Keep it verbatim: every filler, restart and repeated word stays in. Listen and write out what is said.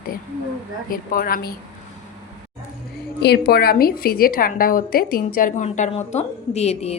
এরপর আমি এরপর আমি ফ্রিজে ঠান্ডা হতে তিন চার ঘন্টার মতন দিয়ে দিয়ে।